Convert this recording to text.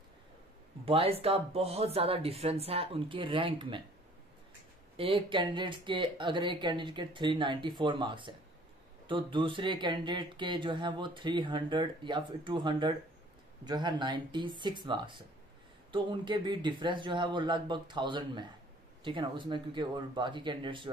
Boys का बहुत ज़्यादा डिफरेंस है उनके रैंक में। एक कैंडिडेट के अगर एक कैंडिडेट के 394 मार्क्स है तो दूसरे कैंडिडेट के जो है वो 300 या फिर 200 जो है 96 मार्क्स है, तो उनके भी डिफरेंस जो है वो लगभग 1000 में है, ठीक है ना। उसमें क्योंकि और बाकी कैंडिडेट्स जो